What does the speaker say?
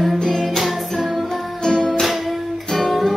Tidak salah.